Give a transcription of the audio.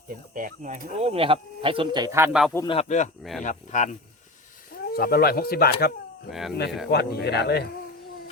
เห็นแตกหน่อยโอ้เนี่ยครับใครสนใจทานบาวพุ่มนะครับเด้อ แม่น นี่ครับทาน สอบละ160 บาทครับ แม่น นี่เป็นก้อนดีขนาดเลย